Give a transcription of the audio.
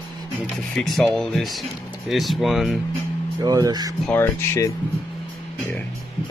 Need to fix all this. This one, the other part shit. Yeah.